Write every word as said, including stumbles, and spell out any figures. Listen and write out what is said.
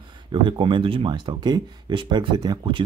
Eu recomendo demais, tá ok? Eu espero que você tenha curtido.